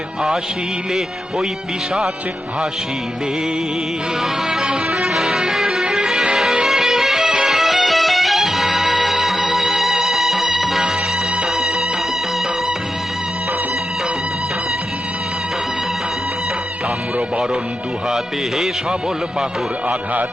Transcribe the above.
আসিলে ওই পিশাচ হাসিলে। তাম্রবরণ দুহাতে সবল বাহুর আঘাত।